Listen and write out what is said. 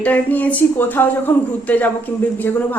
এটা নিয়েছি কোথাও যখন ঘুরতে যাব কিংবা যে কোনো।